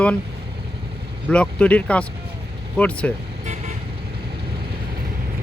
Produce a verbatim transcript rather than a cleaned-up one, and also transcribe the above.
Block তৈরির কাজ করছে।